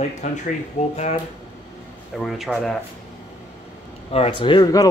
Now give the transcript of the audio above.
Lake Country wool pad, and we're gonna try that. All right, so here we've got a